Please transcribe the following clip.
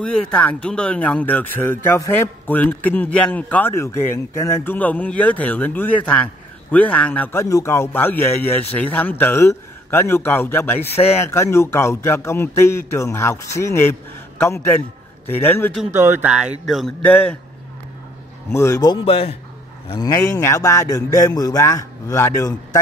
Quý khách hàng, chúng tôi nhận được sự cho phép quyền kinh doanh có điều kiện, cho nên chúng tôi muốn giới thiệu đến quý khách hàng. Quý khách hàng nào có nhu cầu bảo vệ vệ sĩ thám tử, có nhu cầu cho bãi xe, có nhu cầu cho công ty, trường học, xí nghiệp, công trình thì đến với chúng tôi tại đường D14B, ngay ngã ba đường D13 và đường Tây.